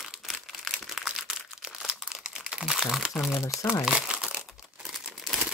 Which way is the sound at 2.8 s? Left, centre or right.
Centre.